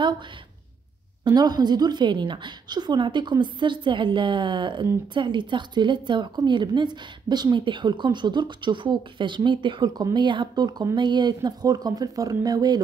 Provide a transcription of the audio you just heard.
نروحو نزيدو الفارينه. شوفوا نعطيكم السر تاع les tartelettes تاعكم يا البنات باش ما يطيحوا لكمش. ودرك تشوفوا كيفاش ما يطيحوا لكم، ما يهبطوا لكم، ما يتنفخوا لكم في الفرن، ما والو.